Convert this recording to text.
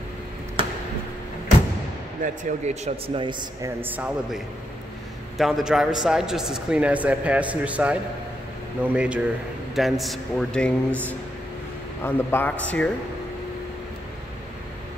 And that tailgate shuts nice and solidly. Down the driver's side, just as clean as that passenger side. No major dents or dings on the box here.